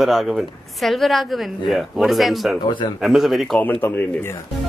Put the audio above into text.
Raghavan. Selvaraghavan. Yeah. What does M stand for? What's M? M is a very common Tamil name. Yeah.